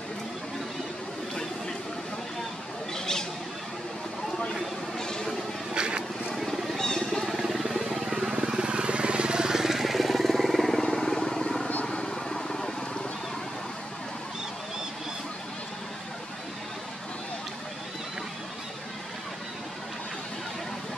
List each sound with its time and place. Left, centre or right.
2.9 s a sound: centre
4.9 s vehicle: centre
5.8 s vehicle: right
6.3 s vehicle: centre
6.8 s a sound: centre
8.0 s vehicle: centre